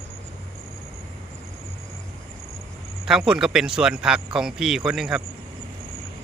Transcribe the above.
ทางพุ่นก็เป็นสวนผักของพี่คนหนึ่งครับ